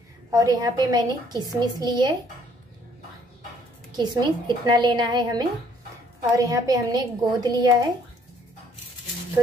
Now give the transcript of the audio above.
और यहाँ पे मैंने किशमिश ली है, किशमिश इतना लेना है हमें। और यहाँ पे हमने गोंद लिया है। तो